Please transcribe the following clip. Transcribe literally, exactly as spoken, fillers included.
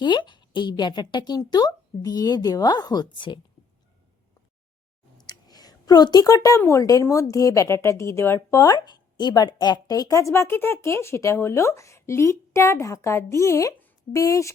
এই ব্যাটারটা কিন্তু দিয়ে দেওয়া হচ্ছে। প্রতি কটা মোল্ডের মধ্যে ব্যাটারটা দিয়ে দেওয়ার পর এবার একটাই কাজ বাকি থাকে, সেটা হলো লিডটা ঢাকা দিয়ে বেশ।